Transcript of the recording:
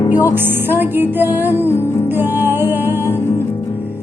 Yoksa gidenden.